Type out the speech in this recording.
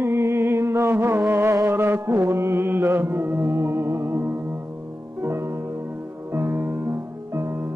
النهار كله.